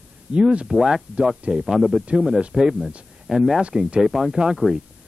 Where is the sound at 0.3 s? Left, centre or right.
Right.